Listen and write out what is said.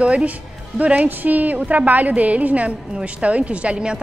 Durante o trabalho deles, né, nos tanques de alimentação.